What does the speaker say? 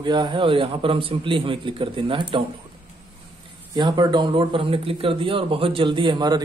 गया है और यहाँ पर हम सिंपली हमें क्लिक कर देना है डाउनलोड। यहाँ पर डाउनलोड पर हमने क्लिक कर दिया और बहुत जल्दी हमारा।